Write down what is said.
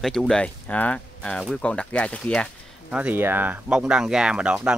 Cái chủ đề quý con đặt ra cho Kia nó thì bông đang ra mà đọt đang.